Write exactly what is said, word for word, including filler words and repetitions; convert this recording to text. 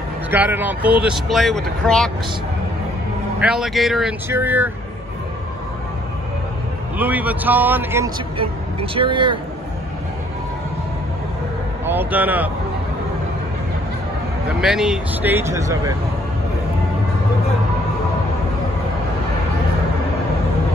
He's got it on full display with the Crocs, alligator interior, Louis Vuitton in interior, all done up. The many stages of it.